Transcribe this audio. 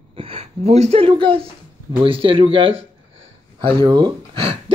Wo ist der Lukas? Wo ist der Lukas? Hallo?